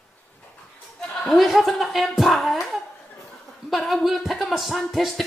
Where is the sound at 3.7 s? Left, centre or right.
Centre.